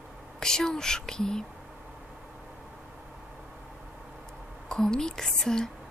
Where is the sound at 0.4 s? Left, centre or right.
Centre.